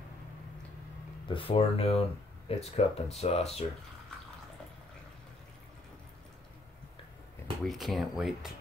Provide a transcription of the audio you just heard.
Before noon, it's cup and saucer. And we can't wait to